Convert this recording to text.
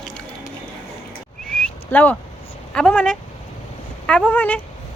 લાવો, આપો મને, આપો મને.